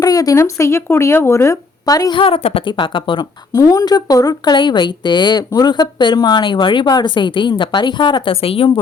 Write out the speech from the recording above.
இன்றைய தினம் செய்யக்கூடிய ஒரு பரிகாரத்தை பற்றி பார்க்க போகிறோம். 3 பொருட்களை வைத்து முருகப்பெருமானை வழிபாடு செய்து இந்த பரிகாரத்தை செய்யும்.